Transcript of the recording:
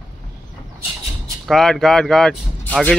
काट काट काट आगे।